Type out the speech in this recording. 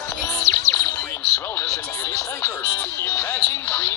It smells like Queen's Wellness and Beauty Center. Imagine Green.